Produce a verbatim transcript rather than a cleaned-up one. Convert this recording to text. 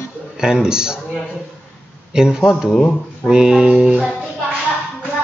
And this. In photo we.